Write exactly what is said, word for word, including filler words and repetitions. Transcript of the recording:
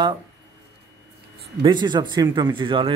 Basis of symptom, it is always.